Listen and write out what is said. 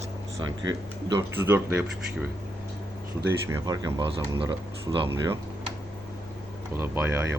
Sanki 404 ile yapışmış gibi. Su değişimi yaparken bazen bunlara su damlıyor. O da bayağı.